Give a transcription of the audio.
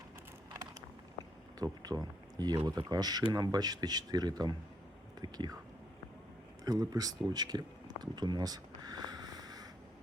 Тобто є отака шина, бачите, 4 там таких лепесточки. Тут у нас.